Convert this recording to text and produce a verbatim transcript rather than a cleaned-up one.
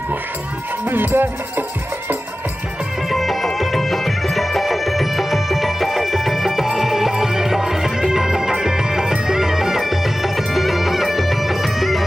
Müjde.